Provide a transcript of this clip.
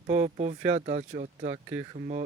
Poopowiadać o takich.